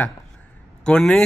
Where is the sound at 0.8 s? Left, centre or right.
Centre.